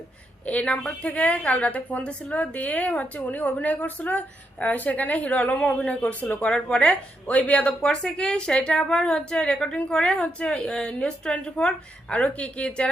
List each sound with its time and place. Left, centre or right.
0.4 s a woman's voice: left